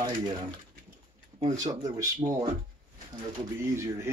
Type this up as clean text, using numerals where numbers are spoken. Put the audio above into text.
I wanted something that was smaller and it would be easier to